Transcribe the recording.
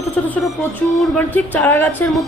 ছোটো ছোটো প্রচুর, মানে ঠিক চারা গাছের মতো।